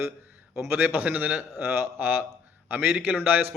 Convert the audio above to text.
9/11 അമേരിക്കയിലുണ്ടായ.